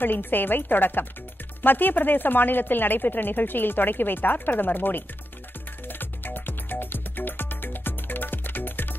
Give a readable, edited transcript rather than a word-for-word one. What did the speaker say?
சேவை தொடக்கம். மத்திய பிரதேச மாநிலத்தில் நடைபெற்ற நிகழ்ச்சியில் தொடக்கி வைத்தார் பிரதமர் மோடி.